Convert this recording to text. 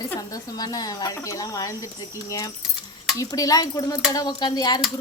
சந்தோஷமான வாழ்க்கையெல்லாம் வாழ்ந்துட்டு இருக்கீங்க. இப்படிலாம் என் குடும்பத்தோட உட்காந்து யாரு?